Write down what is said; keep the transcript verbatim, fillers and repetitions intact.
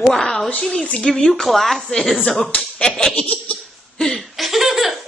Wow, she needs to give you classes, okay?